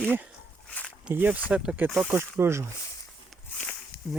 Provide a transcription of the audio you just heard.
І є все-таки також врожай.